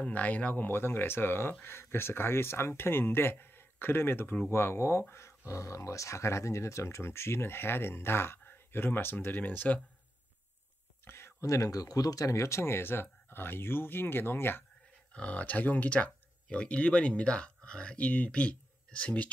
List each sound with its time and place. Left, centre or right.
0.0 s speech: left
5.5 s speech: left
11.1 s speech: left
15.1 s speech: left